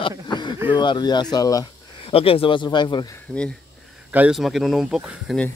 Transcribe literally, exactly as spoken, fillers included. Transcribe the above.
Luar biasa lah. Oke, Sobat Survivor, ini kayu semakin menumpuk. Ini.